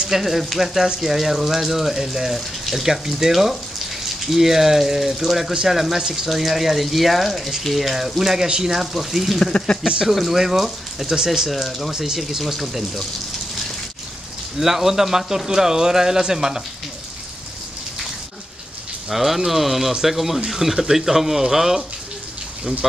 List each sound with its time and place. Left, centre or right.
0.1 s speech: centre
8.9 s speech: centre
9.4 s speech: centre
10.1 s speech: centre
14.6 s speech: centre
19.0 s speech: centre